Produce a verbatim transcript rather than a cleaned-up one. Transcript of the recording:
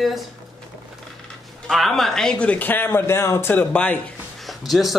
All right, I'm gonna angle the camera down to the bike just so.